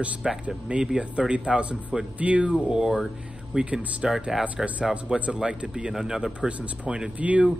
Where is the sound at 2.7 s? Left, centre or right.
Centre.